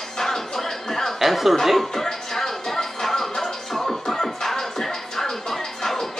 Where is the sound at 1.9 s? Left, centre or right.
Centre.